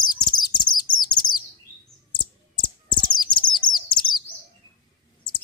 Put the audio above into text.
(no speech)